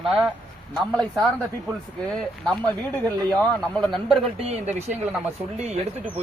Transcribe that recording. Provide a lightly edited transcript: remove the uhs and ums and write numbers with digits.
நம்மளை சார்ந்த பீப்புள்ஸுக்கு நம்ம வீடுகள்லையும் நம்மளோட நண்பர்கள்ட்டையும் இந்த விஷயங்களை நம்ம சொல்லி எடுத்துட்டு போய்.